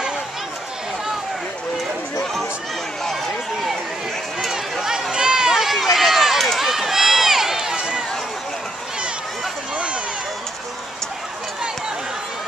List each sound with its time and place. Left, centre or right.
4.4 s run: centre
5.5 s run: centre
7.7 s run: right